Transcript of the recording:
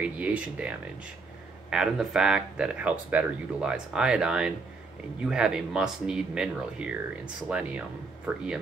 Radiation damage. Add in the fact that it helps better utilize iodine, and you have a must-need mineral here in selenium for